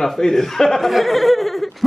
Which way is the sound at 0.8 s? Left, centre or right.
Centre.